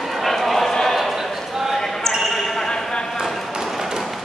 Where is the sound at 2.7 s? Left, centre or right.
Left.